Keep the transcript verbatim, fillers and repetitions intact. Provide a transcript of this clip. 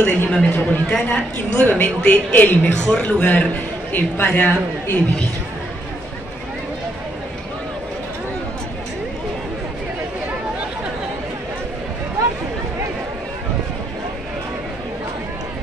De Lima Metropolitana y nuevamente el mejor lugar eh, para eh, vivir.